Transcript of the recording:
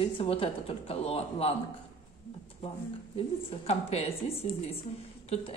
Видите, вот это только lung. Вот lung. Видите? Compare здесь и здесь. Тут.